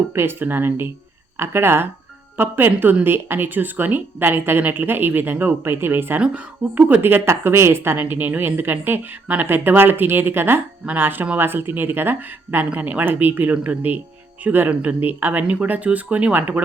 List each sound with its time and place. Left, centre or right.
0.1 s speech: right